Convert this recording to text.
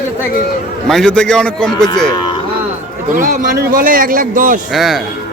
মানুষের থেকে অনেক কম করছে। মানুষ বলে 1,10,000। হ্যাঁ।